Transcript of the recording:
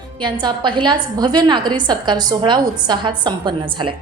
यांचा पहिलाच भव्य नागरी सत्कार सोहळा उत्साहात संपन्न झालाय.